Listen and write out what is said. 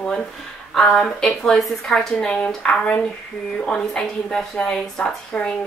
It follows this character named Aaron who on his 18th birthday starts hearing